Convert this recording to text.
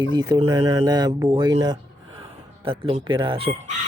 Dito na buhay na tatlong piraso.